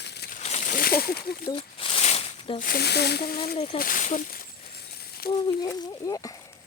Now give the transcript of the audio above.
โอ้โหดู ดอกตูมๆทั้งนั้นเลยค่ะทุกคน โอ้เยอะเยอะเยอะ